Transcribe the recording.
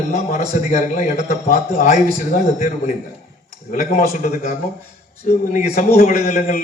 எல்லாம் அரசு அதிகாரிகள்லாம் இடத்தை பார்த்து ஆய்வு செய்து தான் இதை தேர்வு பண்ணியிருக்காங்க. விளக்கமாக சொல்றதுக்கு காரணம், இன்னைக்கு சமூக வலைதளங்கள்.